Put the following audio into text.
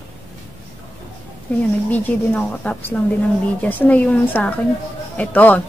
Ayan, nag-BJ din ako. Tapos lang din ng BJ. Saan na yung sa akin? Ito.